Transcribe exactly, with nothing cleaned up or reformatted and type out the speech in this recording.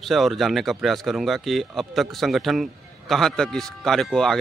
से और जानने का प्रयास करूंगा कि अब तक संगठन कहां तक इस कार्य को आगे।